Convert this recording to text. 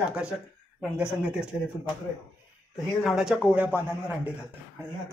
आकर्षक रंगसंगती असलेले फुलपाखरू आहे. तर हे झाडाच्या कोवळ्या पानांवर अंडी घालतं आणि हे.